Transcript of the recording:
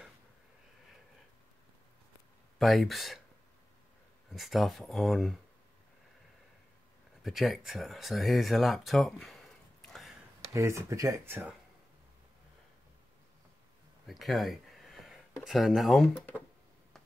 Babes and stuff on the projector. So here's the laptop, here's the projector. Okay, turn that on.